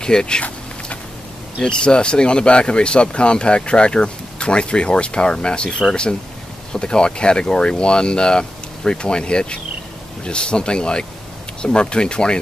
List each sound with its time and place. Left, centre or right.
0.0 s speech: centre
1.6 s speech: left